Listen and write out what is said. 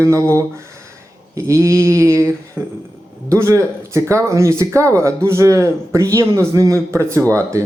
НЛО. І дуже цікаво, не цікаво, а дуже приємно з ними працювати.